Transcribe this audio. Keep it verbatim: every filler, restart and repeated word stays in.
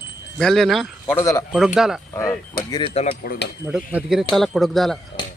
ಬೆಲೆನಾ? ಕೊಡೋದಲ್ಲ. ಕೊಡಗ್ದಾಲ. ಹಾಂ, ಮಧುಗಿರಿ ತಾಲೂಕು ಕೊಡೋದಲ್ಲ. ಮಡ ಮಧುಗಿರಿ ತಾಲೂಕು ಕೊಡಗ್ದಾಲ.